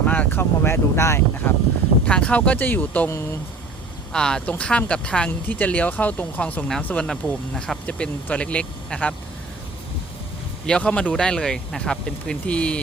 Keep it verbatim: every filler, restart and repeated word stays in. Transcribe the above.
มารถเข้ามาแวะดูได้นะครับ ทางเข้าก็จะอยู่ตรง อ่าตรงข้ามกับทางที่จะเลี้ยวเข้าตรงคลองส่งน้ำสุวรรณภูมินะครับ จะเป็นตัวเล็กๆนะครับ เลี้ยวเข้ามาดูได้เลยนะครับ เป็นพื้นที่